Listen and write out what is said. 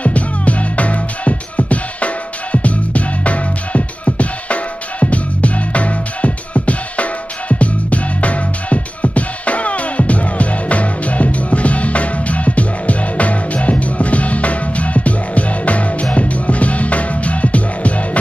(no speech)